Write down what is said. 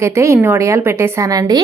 అయితే ఇన్ని వడియాలు పెట్టేశానండి.